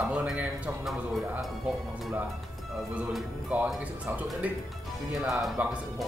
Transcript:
Cảm ơn anh em trong năm vừa rồi đã ủng hộ, mặc dù là vừa rồi thì cũng có những cái sự xáo trộn nhất định. Tuy nhiên là bằng cái sự ủng hộ.